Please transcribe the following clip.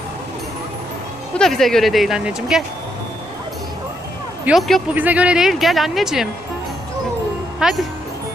Bu da bize göre değil anneciğim, gel. Yok yok, bu bize göre değil. Gel anneciğim. Hadi.